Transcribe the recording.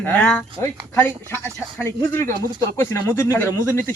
না। ওই খালি খালি মজুরি করে, মজুর তোর কইছি না, মজুর নি করে, মজুর নিতে।